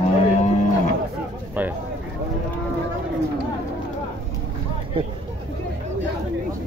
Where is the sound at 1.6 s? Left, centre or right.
Centre.